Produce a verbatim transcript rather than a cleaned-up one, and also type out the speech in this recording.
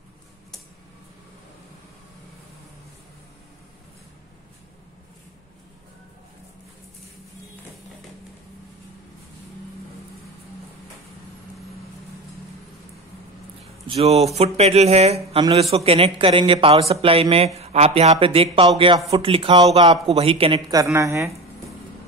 जो foot pedal है हम लोग इसको कनेक्ट करेंगे पावर सप्लाई में। आप यहाँ पे देख पाओगे, आप फुट लिखा होगा, आपको वही कनेक्ट करना है।